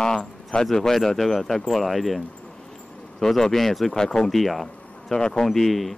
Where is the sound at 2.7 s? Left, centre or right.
Centre.